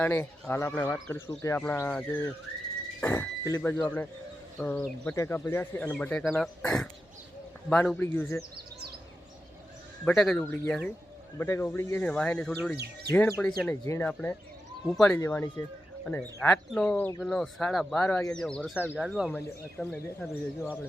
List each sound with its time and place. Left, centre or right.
0.0 s speech: centre
10.0 s speech: centre
12.7 s speech: right
13.1 s speech: centre